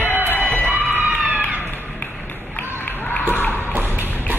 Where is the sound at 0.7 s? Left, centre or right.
Right.